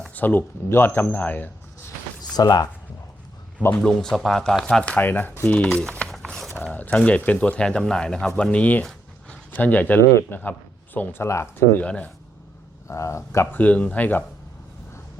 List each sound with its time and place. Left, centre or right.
0.1 s speech: left
2.3 s speech: left
3.7 s speech: centre
5.6 s speech: centre
6.1 s a sound: centre
6.7 s a sound: centre
7.2 s speech: left
8.8 s a sound: centre
9.5 s speech: left
10.0 s speech: left
12.9 s speech: left
13.5 s speech: centre